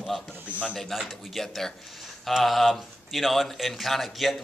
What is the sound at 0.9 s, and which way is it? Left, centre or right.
Speech, centre.